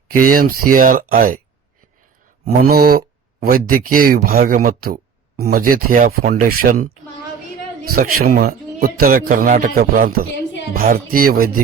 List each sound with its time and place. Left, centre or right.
0.3 s a man's voice: right
2.4 s a man's voice: right
7.9 s a man's voice: right